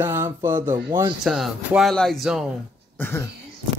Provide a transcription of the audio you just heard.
Time for the one time Twilight Zone.